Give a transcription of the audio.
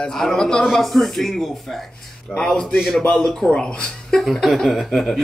I thought about cricket. Single fact. I was thinking about lacrosse. You